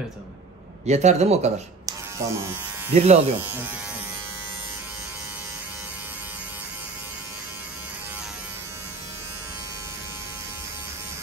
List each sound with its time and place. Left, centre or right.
0.8 s speech: right
2.2 s speech: centre
2.9 s speech: centre